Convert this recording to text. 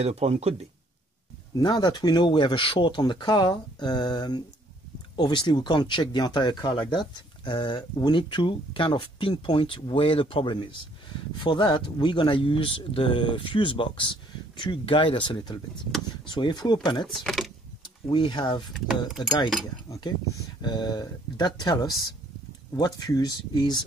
The problem could be. Now that we know we have a short on the car, obviously we can't check the entire car like that. We need to kind of pinpoint where the problem is. For that, we're gonna use the Fusebox to guide us a little bit. So if we open it, we have a guide here, okay? That tells us what fuse is